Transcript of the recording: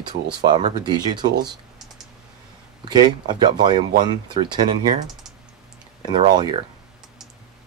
Tools file. Remember DJ Tools? Okay, I've got volume 1 through 10 in here, and they're all here.